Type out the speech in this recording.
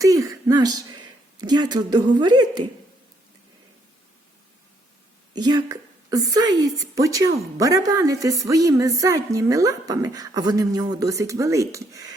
Встиг наш дятел договорити, як заєць почав барабанити своїми задніми лапами, а вони в нього досить великі.